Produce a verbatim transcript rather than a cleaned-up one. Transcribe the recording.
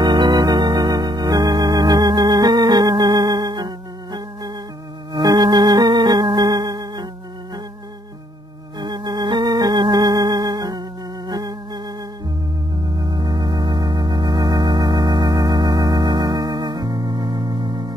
(no speech)